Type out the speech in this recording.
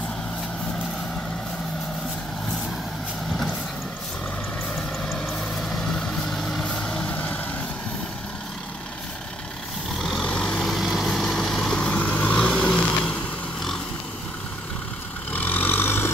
(no speech)